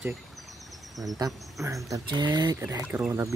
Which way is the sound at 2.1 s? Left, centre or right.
Right.